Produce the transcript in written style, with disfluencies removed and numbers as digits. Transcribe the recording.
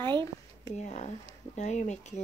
Yeah, now you're making.